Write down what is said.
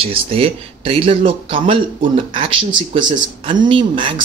చేస్తే ట్రైలర్లో కమల్ ఉన్న యాక్షన్ సీక్వెన్సెస్ అన్నీ.